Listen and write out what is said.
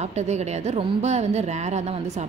சாப்பிட்டதே கிடையாது. ரொம்ப வந்து ரேராக தான் வந்து.